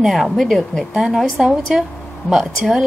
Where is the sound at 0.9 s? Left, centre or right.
Centre.